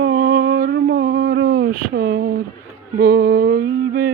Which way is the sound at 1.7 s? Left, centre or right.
Right.